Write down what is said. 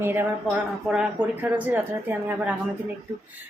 মেয়ের আবার পড়া পরীক্ষা রয়েছে, যথারীতি আমি আবার আগামী দিনে একটু।